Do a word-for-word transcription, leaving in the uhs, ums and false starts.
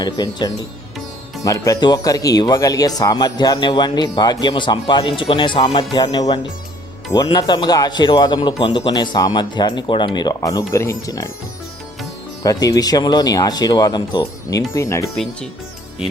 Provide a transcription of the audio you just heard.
నడిపించండి. మరి ప్రతి ఒక్కరికి ఇవ్వగలిగే సామర్థ్యాన్ని ఇవ్వండి. భాగ్యము సంపాదించుకునే సామర్థ్యాన్ని ఇవ్వండి. ఉన్నతముగా ఆశీర్వాదములు పొందుకునే సామర్థ్యాన్ని కూడా మీరు అనుగ్రహించి నడిపించండి. ప్రతి విషయంలో నీ ఆశీర్వాదంతో నింపి నడిపించి. నీ.